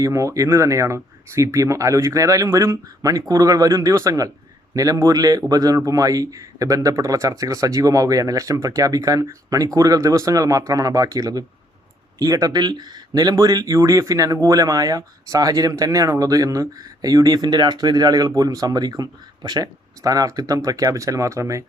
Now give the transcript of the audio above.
കഴിയുമോ എന്ന് തന്നെയാണ് CPM ആലോചിക്കുന്നത്. ഏതായാലും വരും മണിക്കൂറുകൾ, വരും ദിവസങ്ങൾ നിലമ്പൂരിലെ ഉപതെരഞ്ഞെടുപ്പുമായി ബന്ധപ്പെട്ടുള്ള ചർച്ചകൾ സജീവമാവുകയാണ്. ഇലക്ഷൻ പ്രഖ്യാപിക്കാൻ മണിക്കൂറുകൾ, ദിവസങ്ങൾ മാത്രമാണ് ബാക്കിയുള്ളത്. ഈ ഘട്ടത്തിൽ നിലമ്പൂരിൽ UDFന് അനുകൂലമായ സാഹചര്യം തന്നെയാണുള്ളത് എന്ന് UDFന്റെ രാഷ്ട്രീയ എതിരാളികൾ പോലും സമ്മതിക്കും. പക്ഷേ സ്ഥാനാർത്ഥിത്വം പ്രഖ്യാപിച്ചാൽ മാത്രമേ